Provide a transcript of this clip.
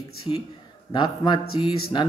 দেখছি, দাঁত মাজছি, স্নান।